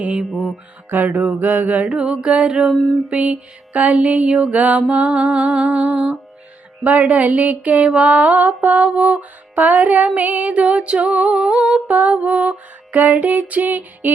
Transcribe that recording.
నీవు కడుగడుగరుంపి కలియుగమా. బడలికే వాపవు పరమేదు చూపవు గడిచి.